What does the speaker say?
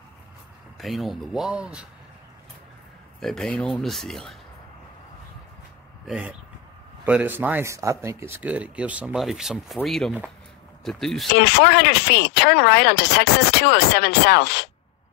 They paint on the walls. They paint on the ceiling. But it's nice. I think it's good. It gives somebody some freedom to do something. In 400 feet, turn right onto Texas 207 South.